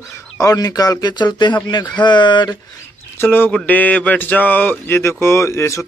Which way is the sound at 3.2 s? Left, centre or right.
Left.